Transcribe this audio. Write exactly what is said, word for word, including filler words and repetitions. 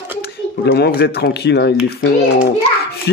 Donc là, au moins, vous êtes tranquille, hein, ils les font en